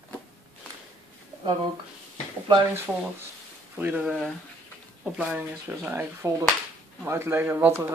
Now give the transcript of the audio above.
We hebben ook opleidingsfolders. Voor iedere opleiding is weer zijn eigen folder om uit te leggen wat er